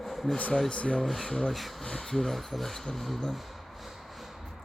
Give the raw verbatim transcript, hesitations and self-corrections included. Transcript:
Mesaisi yavaş yavaş bitiyor arkadaşlar buradan.